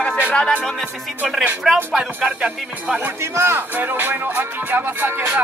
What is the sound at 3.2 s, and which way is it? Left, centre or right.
Speech, right.